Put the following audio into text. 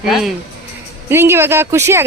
ನಿಂಗೆ ಇವಾಗ ಖುಷಿ.